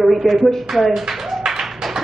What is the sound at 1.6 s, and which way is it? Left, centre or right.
Clapping, centre.